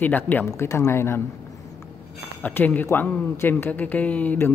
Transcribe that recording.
Thì đặc điểm của cái thằng này là ở trên cái quãng, trên cái đường.